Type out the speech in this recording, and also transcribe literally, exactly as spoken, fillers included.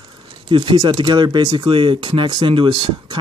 You just piece that together. Basically, it connects into his kind